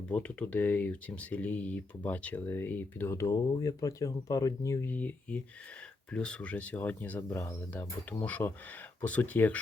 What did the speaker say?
Роботу туди і в цім селі її побачили. І підгодовував я протягом пару днів її, і плюс вже сьогодні забрали. Да, бо тому що, по суті, якщо